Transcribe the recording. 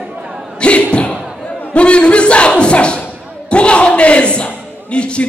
Nkitaba. Mu bintu bizagufasha kubaho neza ni ikintu.